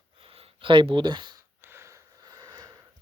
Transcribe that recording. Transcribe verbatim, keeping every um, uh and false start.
Хай буде.